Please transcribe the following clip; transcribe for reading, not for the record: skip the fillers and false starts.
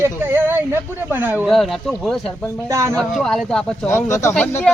એને કોને બનાવ્યો? ના તો ઉભો સરપંચ તાન. વચ્ચો હાલે તો આપણે ચવાણું નતું તો તમને ખાઈ.